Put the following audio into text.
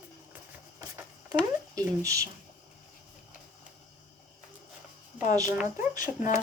Та інша. Бажано так, щоб